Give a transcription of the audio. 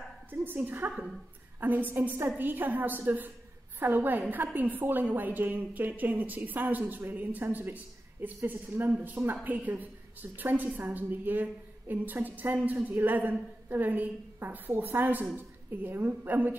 Didn't seem to happen. And instead, the Ecohouse sort of fell away and had been falling away during the 2000s, really, in terms of its visitor numbers. From that peak of sort of 20,000 a year, in 2010, 2011, there were only about 4,000 a year. And we